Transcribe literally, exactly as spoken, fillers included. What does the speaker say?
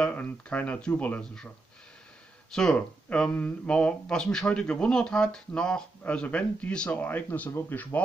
Und keine zuverlässige. So, ähm, was mich heute gewundert hat, nach, also wenn diese Ereignisse wirklich wahr